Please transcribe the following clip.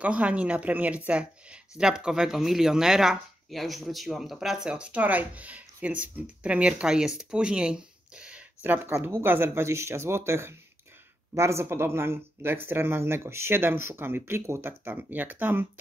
Kochani, na premierce Zdrapkowego Milionera. Ja już wróciłam do pracy od wczoraj, więc premierka jest później. Zdrapka długa za 20 zł. Bardzo podobna do ekstremalnego 7. Szukam pliku, tak tam jak tam.